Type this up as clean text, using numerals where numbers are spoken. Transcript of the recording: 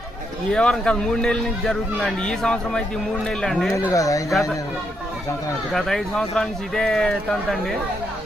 ఈ వారం కాదు, 3 నెలల నుంచి జరుగుతుందండి. ఈ సంవత్సరం అయితే ఈ 3 నెలలు అండి. గత 5 సంవత్సరాల నుంచి ఇదే తంతండి.